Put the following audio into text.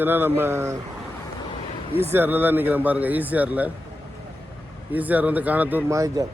ஏன்னா நம்ம ஈசிஆரில் தான் நிற்கிறோம் பாருங்கள். ஈசிஆர் வந்து காணத்தூர் மாயிஜான்.